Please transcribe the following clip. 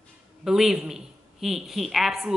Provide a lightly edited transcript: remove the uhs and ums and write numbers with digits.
Believe me, he absolutely.